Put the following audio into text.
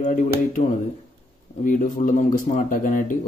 അടിപൊളി ഐറ്റമാണിത്. വീട് ഫുള്ള് നമുക്ക് സ്മാർട്ടാക്കാനായിട്ട്.